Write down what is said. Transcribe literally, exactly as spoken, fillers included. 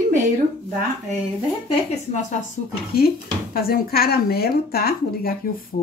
Primeiro, dá, é, derreter esse nosso açúcar aqui, fazer um caramelo, tá? Vou ligar aqui o fogo.